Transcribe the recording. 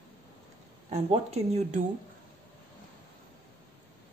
And what can you do?